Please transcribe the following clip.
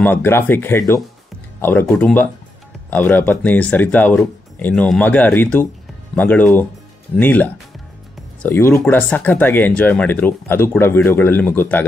ನಮ್ಮ graphic head, ಅವರ ಕುಟುಂಬ, ಅವರ ಪತ್ನಿ ಸರಿತಾ ಅವರು, ಇನ್ನು ಮಗ ರೀತು, ಮಗಳು ನೀಲ. ಸೊ ಇವರು ಕೂಡ ಸಖತ್ತಾಗಿ ಎಂಜಾಯ್ ಮಾಡಿದರು. ಅದು ಕೂಡ ವಿಡಿಯೋಗಳಲ್ಲಿ ನಿಮಗೆ ಗೊತ್ತಾಗುತ್ತೆ.